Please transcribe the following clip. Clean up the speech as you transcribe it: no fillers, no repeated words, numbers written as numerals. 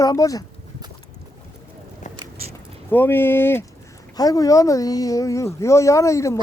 한번 보자. 봄이. 아이고, 야는, 야는 이름.